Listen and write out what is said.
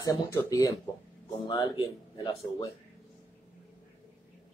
Hace mucho tiempo con alguien me la sobé.